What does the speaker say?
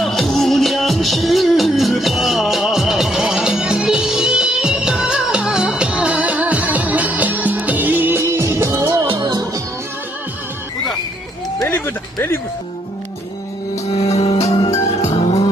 姑娘18，一朵花，一朵。 Very good, very good.